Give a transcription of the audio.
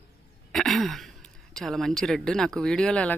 చాలా మంచి రెడ్. నాకు వీడియోలో ఎలా